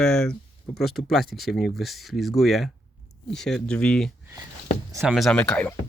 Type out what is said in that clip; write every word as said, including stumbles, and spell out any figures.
Po prostu plastik się w nich wyślizguje i się drzwi same zamykają.